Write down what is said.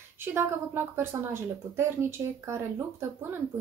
Și dacă vă plac personajele puternice, care luptă până în